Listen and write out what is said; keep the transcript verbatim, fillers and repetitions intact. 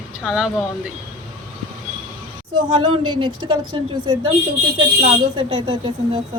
చాలా బాగుంది. So hello అండి, నెక్స్ట్ కలెక్షన్ చూసేద్దాం. Two piece set palazzo set అయితే వచ్చేసింది. ఒకసారి.